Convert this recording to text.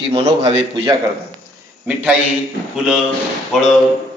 मनोभावे पूजा करतात. मिठाई, फुलं, फळं.